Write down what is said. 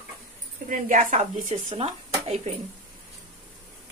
ఇప్పుడు నేను gas off చేసేస్తున్నా, అయిపోయింది.